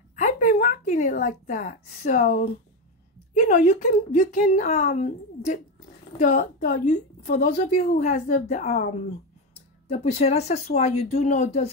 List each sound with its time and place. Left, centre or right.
0.1 s a woman's voice: left
7.9 s speech: left